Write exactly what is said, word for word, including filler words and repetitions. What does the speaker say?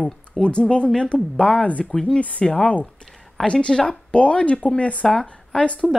O desenvolvimento básico inicial, a gente já pode começar a estudar.